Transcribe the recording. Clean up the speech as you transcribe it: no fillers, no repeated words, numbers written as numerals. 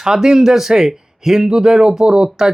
স্বাধীন দেশে হিন্দুদের ওপর অত্যাচার।